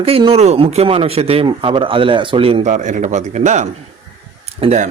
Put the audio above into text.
இன்னொரு முக்கியமான விஷயத்தையும் அவர் அதில் சொல்லியிருந்தார். என்னென்னு பார்த்தீங்கன்னா, இந்த